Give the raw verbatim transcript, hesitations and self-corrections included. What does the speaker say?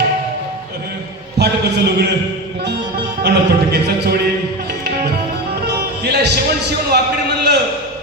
फाटकच लुगडं अन तुटकेच चोळी. तिला शिवण शिवण वापरी म्हणलं.